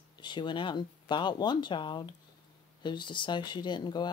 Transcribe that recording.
She went out and fought one child. Who's to say she didn't go out?